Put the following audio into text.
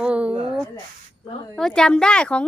โอ้ จำได้ของ